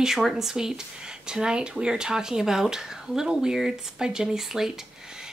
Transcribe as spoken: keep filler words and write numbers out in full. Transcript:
Short and sweet. Tonight we are talking about Little Weirds by Jenny Slate.